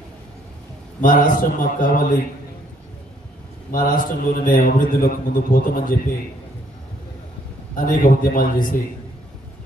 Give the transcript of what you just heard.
మా రాష్ట్రం మాకు కావాలి, మా రాష్ట్రంలోనే మేము అభివృద్ధిలోకి ముందుకు పోతామని చెప్పి అనేక ఉద్యమాలు చేసి.